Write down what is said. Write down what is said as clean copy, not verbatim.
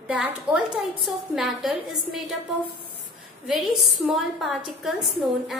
That all types of matter is made up of very small particles known